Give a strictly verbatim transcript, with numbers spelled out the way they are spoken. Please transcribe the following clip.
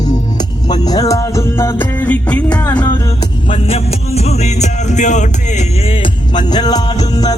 മഞ്ഞളാകുന്ന ദേവിക്ക് ഞാനൊരു മഞ്ഞപ്പൂങ്കുറി ചാർത്തിയോട്ടെ. മഞ്ഞളാടുന്ന.